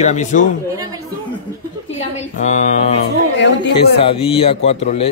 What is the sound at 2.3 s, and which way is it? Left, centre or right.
Speech, left.